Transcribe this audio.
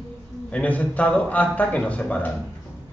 En ese estado hasta que no se pararon.